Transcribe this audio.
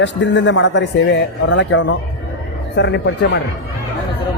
ಎಷ್ಟು ದಿನದಿಂದ ಮಾಡತ್ತಾರ ಈ ಸೇವೆ, ಅವ್ರನ್ನೆಲ್ಲ ಕೇಳೋಣ. ಸರ್, ನೀವು ಪರಿಚಯ ಮಾಡ್ರಿ. ನಮ್ಮ ಹೆಸರು.